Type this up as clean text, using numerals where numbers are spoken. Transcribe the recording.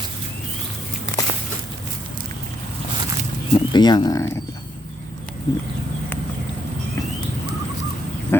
หมดหรือยังอ่ะ